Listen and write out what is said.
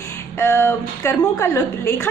कर्मों का लेखा।